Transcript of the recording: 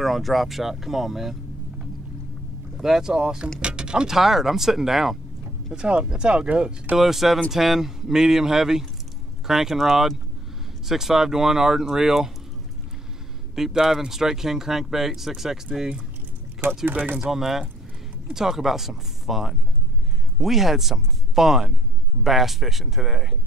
On drop shot. Come on, man. That's awesome. I'm tired. I'm sitting down. That's how it goes. Kilo 710, medium heavy, cranking rod, 6.5 to 1 Ardent reel, deep diving Strike King crankbait, 6XD. Caught two big ones on that. You talk about some fun. We had some fun bass fishing today.